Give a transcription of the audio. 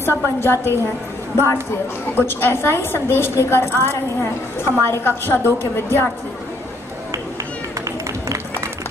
सब बन जाते हैं भारतीय। कुछ ऐसा ही संदेश लेकर आ रहे हैं हमारे कक्षा 2 के विद्यार्थी।